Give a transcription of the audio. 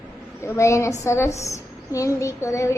તો ભાઈ એને સરસ મહેંદી કરાવી.